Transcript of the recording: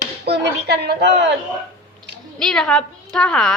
ปืนบีบีกันมันก็ นี่นะครับ ถ้าหา